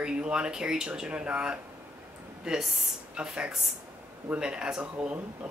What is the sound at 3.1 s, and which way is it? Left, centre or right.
Speech, centre.